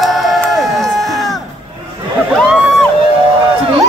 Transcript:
Twee.